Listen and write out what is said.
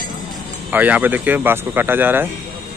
और यहाँ पे देखिए बांस को काटा जा रहा है।